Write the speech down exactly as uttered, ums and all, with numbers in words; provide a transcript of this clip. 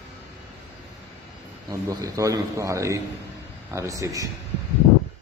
مطبخ إيطالي مفتوح على إيه؟ على الريسبشن.